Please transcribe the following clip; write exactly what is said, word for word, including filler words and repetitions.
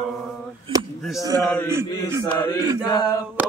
বিচাৰি বিচাৰি যাওঁ।